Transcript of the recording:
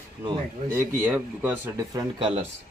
No, एक ही है because different colours.